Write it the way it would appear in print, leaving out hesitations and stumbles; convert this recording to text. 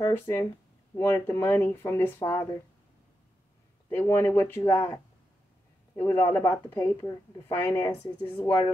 Person wanted the money from this father. They wanted what you got. It was all about the paper, the finances. This is water.